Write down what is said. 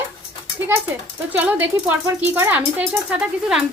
ঠিক আছে? তো চলো দেখি পরপর কি করে। আমি তো এইসব ছাতা কিছু রাঁধতে।